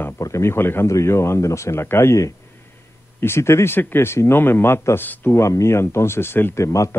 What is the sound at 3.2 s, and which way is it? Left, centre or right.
A man's voice, left.